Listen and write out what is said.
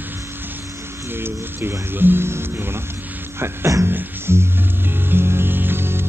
いよいよっていう感じでいいのかな。はい。